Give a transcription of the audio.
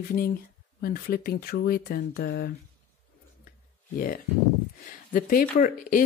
Evening when flipping through it, and yeah, the paper